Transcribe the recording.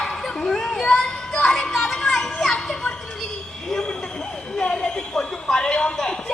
എന്തോരം കഥകളാ ഈ അച്ഛൻകൂടത്തിനുള്ളിൽ. കൊല്ലും മരയോണ്ട്.